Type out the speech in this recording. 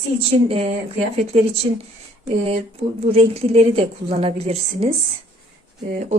İçin, kıyafetler için bu renklileri de kullanabilirsiniz. O